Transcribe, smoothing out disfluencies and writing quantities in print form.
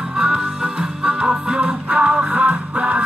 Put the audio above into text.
Of jou kaalgat.